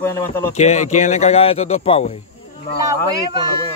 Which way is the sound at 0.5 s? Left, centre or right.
Centre.